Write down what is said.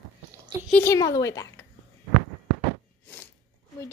He came all the way back. We